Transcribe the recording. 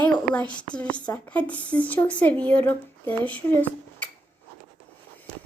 Ulaştırırsak. Hadi sizi çok seviyorum. Görüşürüz.